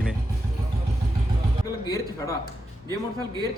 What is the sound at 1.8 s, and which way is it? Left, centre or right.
Speech, centre.